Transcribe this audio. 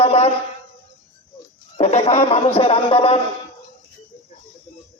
আন্দোলন, খেটে খাওয়া মানুষের আন্দোলন।